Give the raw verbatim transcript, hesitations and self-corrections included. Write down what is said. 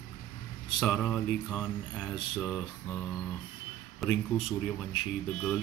Sara Ali Khan as uh, uh, Rinku Suryavanshi, the girl.